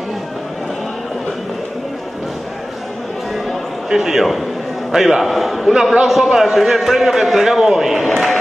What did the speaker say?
Sí, señor. Ahí va. Un aplauso para el primer premio que entregamos hoy.